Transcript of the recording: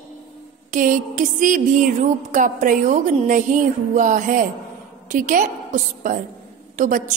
के किसी भी रूप का प्रयोग नहीं हुआ है, ठीक है, उस पर। तो बच्चों।